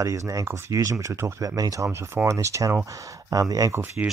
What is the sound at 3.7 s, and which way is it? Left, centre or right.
Speech, right.